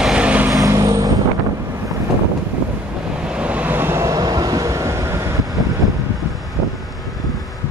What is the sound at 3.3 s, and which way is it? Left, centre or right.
Vehicle, centre.